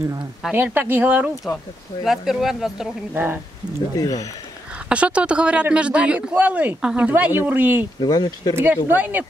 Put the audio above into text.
Я ж так и говорю. 21 Иван, 22 Микола. Да. Это Иван. А что тут говорят между Два Миколы и два Юры. Ивану 14 Весной.